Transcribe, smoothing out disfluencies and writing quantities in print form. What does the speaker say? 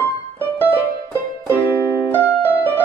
(no speech)